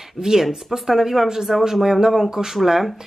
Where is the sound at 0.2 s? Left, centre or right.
Centre.